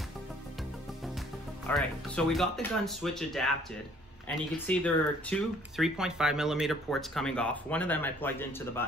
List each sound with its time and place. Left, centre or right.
1.7 s speech: centre
4.6 s speech: centre